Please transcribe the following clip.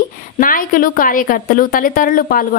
నాయకులు, కార్యకర్తలు తదితరులు పాల్గొన్నారు.